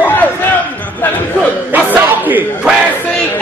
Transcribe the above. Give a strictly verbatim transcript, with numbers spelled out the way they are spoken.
Now let me cook. He's talking. Crash scene.